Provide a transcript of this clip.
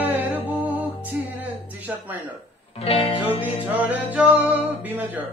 বুক চিরে, G sharp minor. যদি ঝরে জল, বি মেজর।